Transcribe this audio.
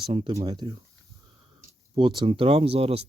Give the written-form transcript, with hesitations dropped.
Сантиметрів. По центрам зараз.